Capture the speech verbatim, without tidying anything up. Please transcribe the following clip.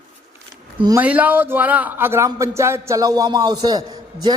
મહિલાઓ દ્વારા આ ગ્રામ પંચાયત ચલાવવામાં આવશે. જે.